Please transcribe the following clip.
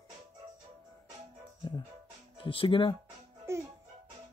Sige na.